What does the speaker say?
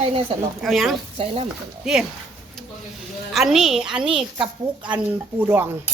ในสนอก เอาหยัง ใส่น้ำสนอก ดิอันนี้กระปุกอันปูดอง